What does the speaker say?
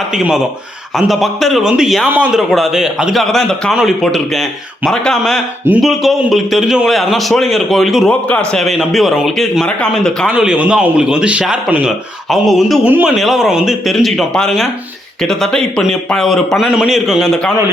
கார்த்திகை மாதம். அந்த பக்தர்கள் வந்து ஏமாந்துடக்கூடாது. அதுக்காக தான் இந்த காணொலி போட்டிருக்கேன். மறக்காம உங்களுக்கோ உங்களுக்கு தெரிஞ்சவங்களோ யாருன்னா சோளிங்கர் கோவிலுக்கு ரோப் கார் சேவையை நம்பி வரவங்களுக்கு மறக்காம இந்த காணொலியை வந்து அவங்களுக்கு வந்து ஷேர் பண்ணுங்க. அவங்க வந்து உண்மை நிலவரம் வந்து தெரிஞ்சுக்கிட்டோம். பாருங்க, கிட்டத்தட்ட இப்போ ஒரு 12 மணி இருக்குங்க இந்த காணொலி.